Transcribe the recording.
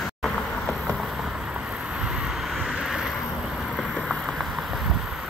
(no speech)